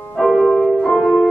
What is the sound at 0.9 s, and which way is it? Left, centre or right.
Music, centre.